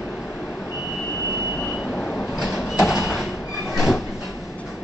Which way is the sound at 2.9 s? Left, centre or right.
Left.